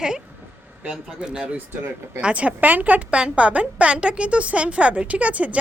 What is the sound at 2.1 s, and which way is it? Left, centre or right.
A woman's voice, right.